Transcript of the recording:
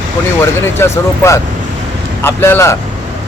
कोणी वर्गणीच्या स्वरूपात आपल्याला.